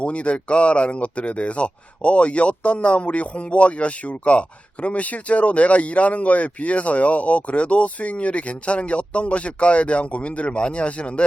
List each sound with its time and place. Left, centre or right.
0.0 s speech: left